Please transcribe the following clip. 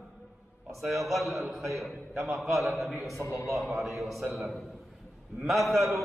وسيظل الخير كما قال النبي صلى الله عليه وسلم: مثل.